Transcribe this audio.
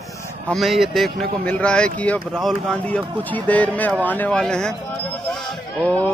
हमें ये देखने को मिल रहा है कि अब राहुल गांधी अब कुछ ही देर में अब आने वाले हैं। और।